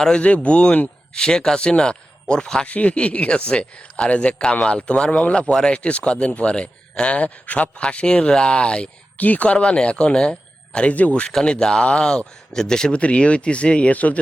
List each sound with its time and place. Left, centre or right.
0.0 s speech: centre
2.6 s speech: left
9.1 s speech: left
9.6 s speech: centre